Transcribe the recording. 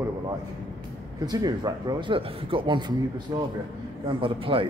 Were like. Continuing with rack railways, look, we've got one from Yugoslavia going by the plate.